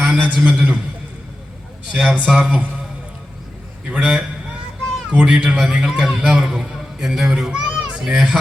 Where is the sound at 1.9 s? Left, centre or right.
Centre.